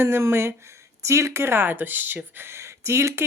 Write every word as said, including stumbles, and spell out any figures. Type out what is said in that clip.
Тільки радощів, тільки.